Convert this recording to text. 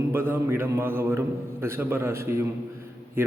9ஆம் இடமாக வரும் ரிஷபராசியும்.